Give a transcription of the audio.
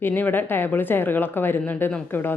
പിന്നെ ഇവിടെ ടേബിൾ ചെയറുകളൊക്കെ വരുന്നുണ്ട്. നമുക്കിവിടെ.